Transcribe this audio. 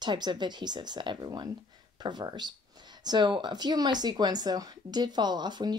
types of adhesives that everyone prefers. So a few of my sequins, though, did fall off when you